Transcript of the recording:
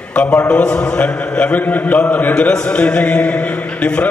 Commandos, having done rigorous training in different.